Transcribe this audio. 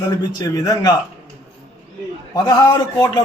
కల్పించే విధంగా 16 కోట్ల.